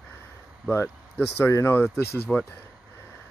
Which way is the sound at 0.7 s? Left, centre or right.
Left.